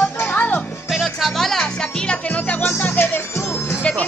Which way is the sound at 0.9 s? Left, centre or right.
Centre.